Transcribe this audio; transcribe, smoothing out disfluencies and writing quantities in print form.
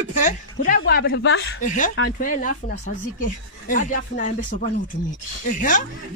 Kutegwa apa anthu ena afuna sazike, ati afuna ayambe sopano utumiki.